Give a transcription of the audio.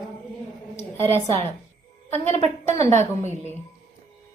രസമാണ്. അങ്ങനെ പെട്ടെന്ന് ഉണ്ടാക്കുമ്പോൾ ഇല്ലേ.